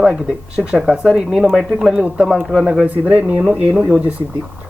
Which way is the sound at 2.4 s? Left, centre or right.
Centre.